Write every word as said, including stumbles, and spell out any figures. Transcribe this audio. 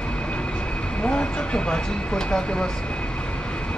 もうちょっとバジリコいただけます？